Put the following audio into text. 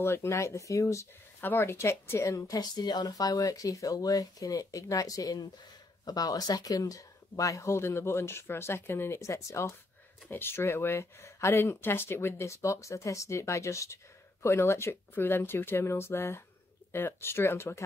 Ignite the fuse. I've already checked it and tested it on a firework, see if it'll work, and it ignites it in about a second by holding the button just for a second, and it sets it off it straight away. I didn't test it with this box, I tested it by just putting electric through them two terminals there, straight onto a